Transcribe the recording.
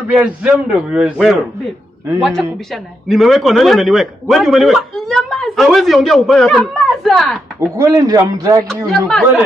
Be ashamed of yourself. Wewe. Babe, wacha kubishana naye. Nimewekwa, nani ameniweka? Wewe ndio umeniweka. Nyamaza. Hawezi ongea ubaya hapa. Nyamaza. Ukweli ndio hamtaki, ni Nyamaza. ukweli.